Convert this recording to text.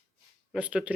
На 130.